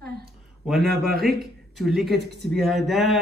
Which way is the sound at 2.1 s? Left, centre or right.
Right.